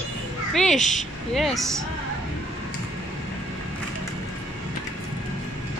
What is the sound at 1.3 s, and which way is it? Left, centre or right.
Speech, centre.